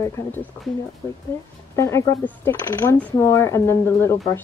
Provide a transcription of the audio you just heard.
I kind of just clean it up like this. Then I grab the stick once more and then the little brush.